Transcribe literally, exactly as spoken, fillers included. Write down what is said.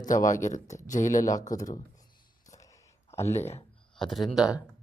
ವಾಗಿರುತ್ತೆ. ಜೈಲಲ್ಲಿ ಹಾಕಿದ್ರು ಅಲ್ಲೇ. ಅದರಿಂದ.